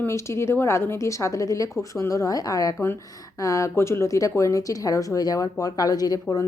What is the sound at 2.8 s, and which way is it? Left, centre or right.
Speech, left.